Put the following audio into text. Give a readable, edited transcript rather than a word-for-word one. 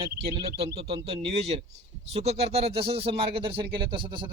केलेलं तंतोतंत नियोजन सुख करताना जसं जसं मार्गदर्शन केलं तसं तसं.